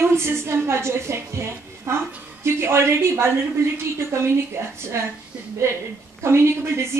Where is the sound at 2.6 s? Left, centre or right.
Right.